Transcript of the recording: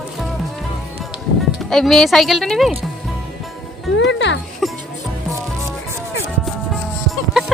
এই মেয়ে সাইকেলটা নিবি? না।